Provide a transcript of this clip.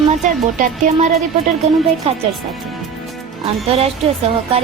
સમાચાર બોટાદથી અમારા રિપોર્ટર કનુભાઈ ખાચર સાથે. આંતરરાષ્ટ્રીય સહકારી.